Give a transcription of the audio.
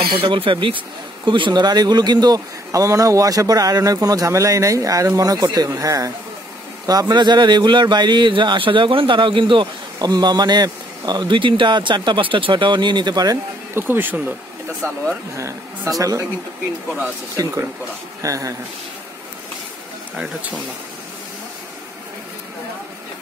Comfortable fabrics, খুবই সুন্দর। আর এগুলো কিন্তু আমার মনে হয় ওয়াশের পর আয়রনের কোনো ঝামেলাই নাই, আয়রন মনে করতে হবে। হ্যাঁ, তো আপনারা যারা রেগুলার বাইরে আসা যাওয়া করেন তারাও কিন্তু মানে 2 3টা 4টা 5টা 6টাও নিয়ে নিতে পারেন। তো খুবই সুন্দর। এটা সালোয়ার, হ্যাঁ, সালোয়ারটা কিন্তু প্রিন্ট করা আছে, প্রিন্ট করা। হ্যাঁ হ্যাঁ হ্যাঁ। আর এটা হচ্ছে ওড়না।